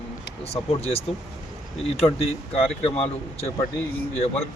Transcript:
Support చేస్తూ ఇటువంటి కార్యక్రమాలు చేపట్టి ఎవరు.